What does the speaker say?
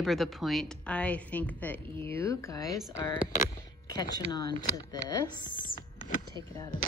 The point, I think that you guys are catching on to this. Take it out of